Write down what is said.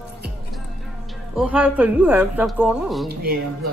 Well, how could you have stuff going on? Yeah.